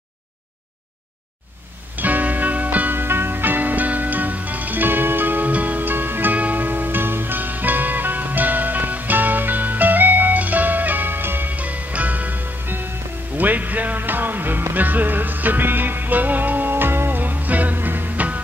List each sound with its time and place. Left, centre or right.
2.0 s music: right
5.5 s music: right
11.5 s music: right